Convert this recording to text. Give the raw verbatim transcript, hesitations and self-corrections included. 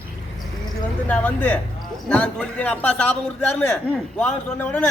இது வந்து நான் வந்து நான் சொல்லிட்டு எங்க அப்பா சாபம் கொடுத்தாருன்னு வாங்க சொன்ன உடனே.